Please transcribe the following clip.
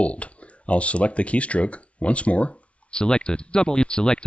I'll select the keystroke once more. Selected. W. Selected.